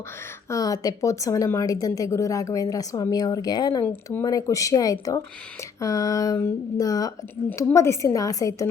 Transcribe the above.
ತೆಪ್ಪೋತ್ಸವನ ಮಾಡಿದ್ದಂತೆ ಗುರು ರಾಘವೇಂದ್ರ ಸ್ವಾಮಿ ಅವ್ರಿಗೆ. ನಂಗೆ ತುಂಬಾ ಖುಷಿ ಆಯಿತು. ತುಂಬ ದಿವಸದಿಂದ ಆಸೆ ಇತ್ತು.